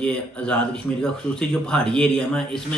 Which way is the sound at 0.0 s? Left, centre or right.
Centre.